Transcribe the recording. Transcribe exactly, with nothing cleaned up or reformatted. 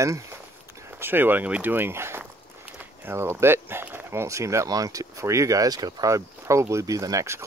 And I'll show you what I'm gonna be doing in a little bit. It won't seem that long to, for you guys, 'cause it'll probably, probably be the next